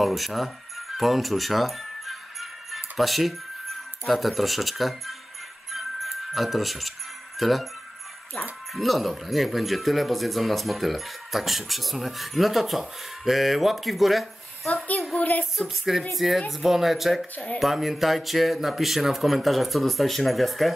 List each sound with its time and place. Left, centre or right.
0.0 s speech: centre
5.7 s music: centre
7.3 s speech: centre
8.7 s speech: centre
15.1 s speech: left
15.7 s speech: centre